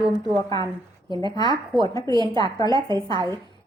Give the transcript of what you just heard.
รวมตัวกัน เห็นไหมคะ ขวดนักเรียนจากตอนแรกใสๆ